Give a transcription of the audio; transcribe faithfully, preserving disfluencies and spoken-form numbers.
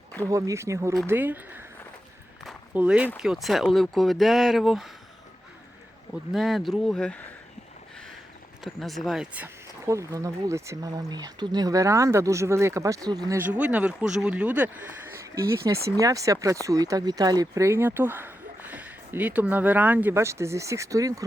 Кругом їхні городи, оливки, оце оливкове дерево. Одне, друге. Так називається. Холодно на вулиці, мама мія. Тут у них веранда дуже велика. Бачите, тут вони живуть, наверху живуть люди, і їхня сім'я вся працює. Так в Італії прийнято. Літом на веранді, бачите, зі всіх сторін.